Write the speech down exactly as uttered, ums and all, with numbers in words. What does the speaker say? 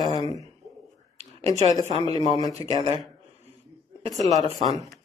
Um, enjoy the family moment together. It's a lot of fun.